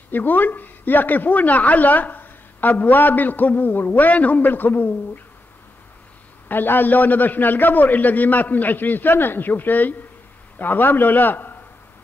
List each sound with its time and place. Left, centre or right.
0.1 s speech: left
6.5 s speech: left